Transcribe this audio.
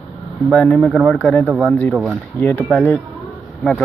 Binary में convert करें तो 101। ये तो पहले मतलब।